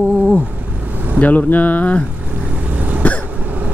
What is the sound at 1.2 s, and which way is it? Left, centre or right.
Speech, left.